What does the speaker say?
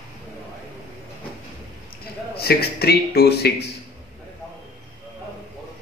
6326.